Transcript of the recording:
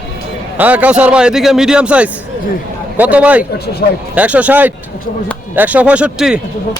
হ্যাঁ কাউসার ভাই, এদিকে মিডিয়াম সাইজ কত ভাই? 160, 165।